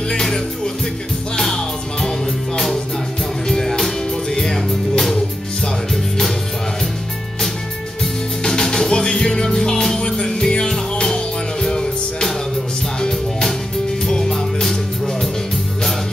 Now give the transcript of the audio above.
Later, through a thick of clouds, my only thought was not coming down, 'cause the amber glow started to feel the fire. It was a unicorn with a neon horn and a velvet saddle that was slightly warm. Pulled my mystic rug right.